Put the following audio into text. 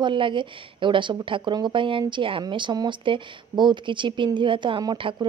ଭଲ ଲାଗେ। ଏଗୁଡ଼ା ସବୁ ଠାକୁରଙ୍କ ପାଇଁ ଆଣିଛି। ଆମେ ସମସ୍ତେ ବହୁତ କିଛି ପିନ୍ଧିବା, ତ ଆମ ଠାକୁର।